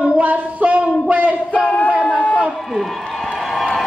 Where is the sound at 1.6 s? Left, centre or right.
Left.